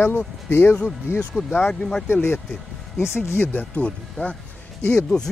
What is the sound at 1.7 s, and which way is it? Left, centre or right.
Speech, centre.